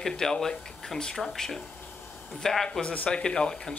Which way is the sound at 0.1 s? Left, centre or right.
Centre.